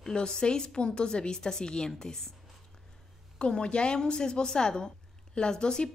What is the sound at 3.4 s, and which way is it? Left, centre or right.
A woman's voice, left.